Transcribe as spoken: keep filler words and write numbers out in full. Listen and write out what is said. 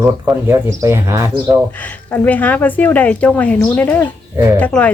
รถก่อนเดี๋ยวสิไปหาคือเขา อันไปหาปลาซิวได้จงไว้ให้หนูแหน่เด้อ เออ จักร้อย